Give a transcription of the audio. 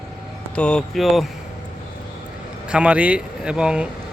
তো প্রিয় খামারি এবং